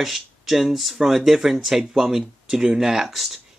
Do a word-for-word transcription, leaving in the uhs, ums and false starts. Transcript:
Questions from a different tape you want me to do next.